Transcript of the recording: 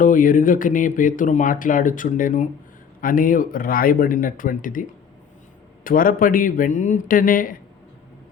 ఎరుగకనే పేతురు మాట్లాడుచుండెను అని రాయబడినటువంటిది. త్వరపడి వెంటనే.